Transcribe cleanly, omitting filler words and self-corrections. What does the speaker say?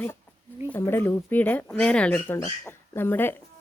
നമ്മുടെ ലൂപ്പിയുടെ വേറെ ആളെടുത്തുണ്ടോ നമ്മുടെ.